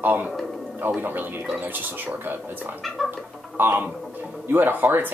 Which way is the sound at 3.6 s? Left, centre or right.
Right.